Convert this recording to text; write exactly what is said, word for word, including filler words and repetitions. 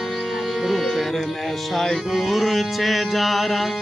রূপের নেশায় ঘুরছে যারা।